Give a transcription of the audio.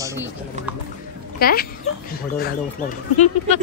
काय? घोड्यावर गाडं बसला होता.